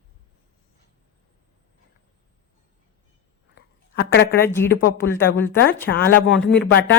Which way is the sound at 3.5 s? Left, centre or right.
Left.